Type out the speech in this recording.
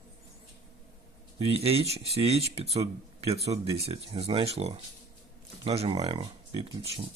VH CH 500 510. Знайшло. Нажимаємо. Підключення.